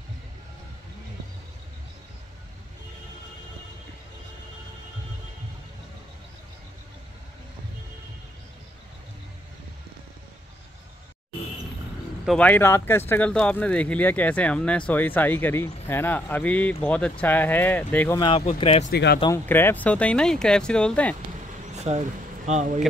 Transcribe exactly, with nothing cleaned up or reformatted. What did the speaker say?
तो भाई रात का स्ट्रगल तो आपने देख ही लिया कैसे हमने सोई साई करी है ना। अभी बहुत अच्छा है। देखो मैं आपको क्रैप्स दिखाता हूँ। क्रैप्स होता ही ना, ये क्रैप्स ही तो बोलते हैं शायद, हाँ वही।